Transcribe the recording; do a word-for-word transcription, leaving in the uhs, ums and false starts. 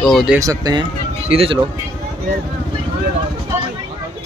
तो देख सकते हैं, सीधे चलो।